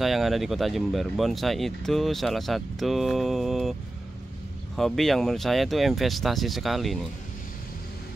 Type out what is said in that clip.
Yang ada di Kota Jember. Bonsai itu salah satu hobi yang menurut saya itu investasi sekali nih.